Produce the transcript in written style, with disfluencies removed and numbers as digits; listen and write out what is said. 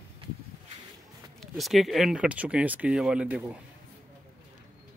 इसके एक and cut चुके हैं इसके, ये वाले देखो।